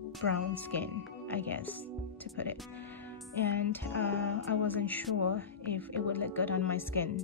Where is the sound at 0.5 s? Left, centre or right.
Centre.